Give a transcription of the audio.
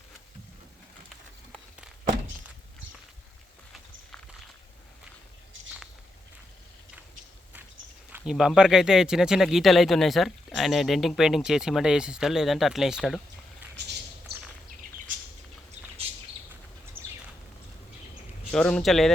ఈ బంపర్కి అయితే చిన్న చిన్న గీతలు అయితే ఉన్నాయి సార్. ఆయన డెంటింగ్ పెయింటింగ్ చేసి ఇమ్మంటే చేసి ఇస్తాడు, లేదంటే అట్లనే ఇస్తాడు. షోరూమ్ నుంచి లేదా.